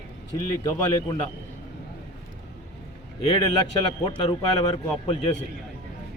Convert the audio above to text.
చిల్లి గవ్వ లేకుండా 7 లక్షల కోట్ల రూపాయల వరకు అప్పులు చేసి.